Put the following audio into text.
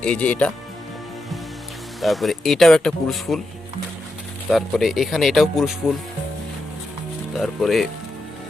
এই যে এটা, তারপরে এটাও একটা পুরুষ ফুল, তারপরে এখানে এটাও পুরুষ ফুল, তারপরে।